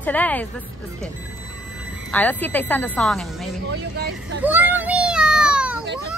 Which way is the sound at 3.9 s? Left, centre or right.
Right.